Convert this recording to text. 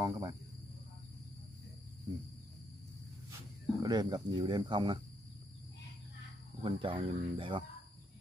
Các bạn. Có đêm gặp nhiều đêm không à. Khoanh tròn nhìn đẹp không?